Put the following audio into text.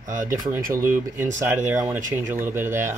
Differential lube inside of there. I want to change a little bit of that.